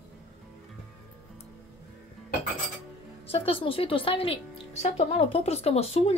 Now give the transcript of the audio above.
Sad kad smo sve to stavili, sad to malo poprskamo suljem.